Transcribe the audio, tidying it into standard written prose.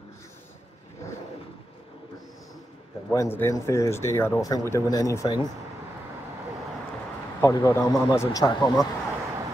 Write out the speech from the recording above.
Wednesday and Thursday, I don't think we're doing anything. Probably go down Mama's and check on her.